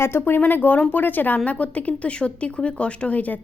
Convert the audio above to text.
এত পরিমাণে গরম পড়েছে, রান্না করতে কিন্তু সত্যি খুবই কষ্ট হয়ে যাচ্ছে।